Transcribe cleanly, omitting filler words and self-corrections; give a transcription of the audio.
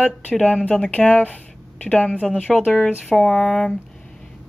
Two diamonds on the calf, two diamonds on the shoulders, forearm,